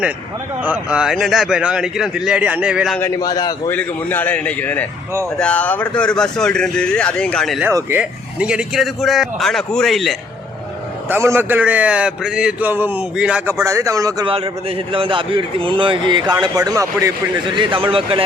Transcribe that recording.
என்னண்டா இப்போ நாங்கள் நிற்கிறோம் தில்லையடி அன்னை வேளாங்கண்ணி மாதா கோயிலுக்கு முன்னாலே நினைக்கிறேன். அது அவர்த்த ஒரு பஸ் ஹோல்டு இருந்தது, அதையும் காணல. ஓகே, நீங்கள் நிற்கிறது கூட ஆனால் கூரை இல்லை. தமிழ் மக்களுடைய பிரதிநிதித்துவமும் வீணாக்கப்படாது, தமிழ் மக்கள் வாழ்கிற பிரதேசத்தில் வந்து அபிவிருத்தி முன்னோக்கி காணப்படும் அப்படி இப்படின்னு சொல்லி தமிழ் மக்களை.